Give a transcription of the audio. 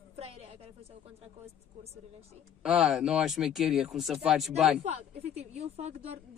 Fraierii aia care făceau contra cost cursurile, știi? A, noua șmecherie, cum să faci bani. Dar Nu fac, efectiv, eu fac doar.